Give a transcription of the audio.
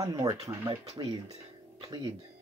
One more time, I plead, plead.